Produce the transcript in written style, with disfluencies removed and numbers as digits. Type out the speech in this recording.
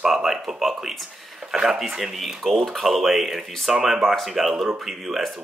Spotlyte football cleats. I got these in the gold colorway, and if you saw my unboxing, you got a little preview as to